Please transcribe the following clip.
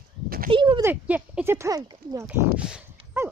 Are you over there? Yeah, it's a prank. No, okay. I will.